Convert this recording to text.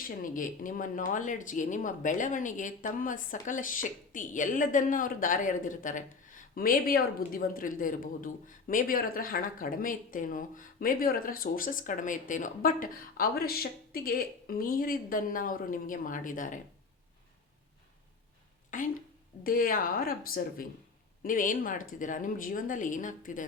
ನಿಮ್ಮ ನಾಲೆಡ್ಜ್ಗೆ, ನಿಮ್ಮ ಬೆಳವಣಿಗೆ ತಮ್ಮ ಸಕಲ ಶಕ್ತಿ ಎಲ್ಲದನ್ನು ಅವರು ಧಾರೆ ಎರೆದಿರ್ತಾರೆ. ಮೇ ಬಿ ಅವ್ರು ಬುದ್ಧಿವಂತರು ಇಲ್ಲದೆ ಇರಬಹುದು, ಮೇ ಬಿ ಅವ್ರ ಹತ್ರ ಹಣ ಕಡಿಮೆ ಇತ್ತೇನೋ, ಮೇ ಬಿ ಅವ್ರ ಹತ್ರ ಸೋರ್ಸಸ್ ಕಡಿಮೆ ಇತ್ತೇನೋ, ಬಟ್ ಅವರ ಶಕ್ತಿಗೆ ಮೀರಿದ್ದನ್ನು ಅವರು ನಿಮಗೆ ಮಾಡಿದ್ದಾರೆ. And they are observing ನೀವೇನು ಮಾಡ್ತಿದ್ದೀರಾ, ನಿಮ್ಮ ಜೀವನದಲ್ಲಿ ಏನಾಗ್ತಿದೆ.